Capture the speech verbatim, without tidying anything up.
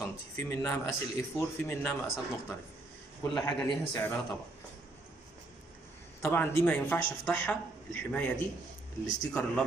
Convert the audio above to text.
سنتي، في منها مقاس ال إيه فور، في منها مقاسات مختلفة، كل حاجة ليها سعرها طبعا. طبعا دي ما ينفعش افتحها، الحماية دي، ال sticker الأبيض.